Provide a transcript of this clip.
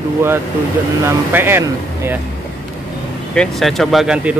276PN ya. Oke, saya coba ganti dulu.